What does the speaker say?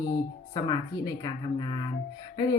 สมาธิในการทำงานนักเรียน